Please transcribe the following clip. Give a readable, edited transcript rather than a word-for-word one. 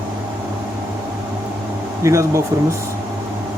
Ligaz buffer'ımız.